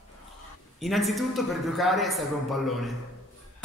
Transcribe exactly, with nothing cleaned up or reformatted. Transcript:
Innanzitutto per giocare serve un pallone.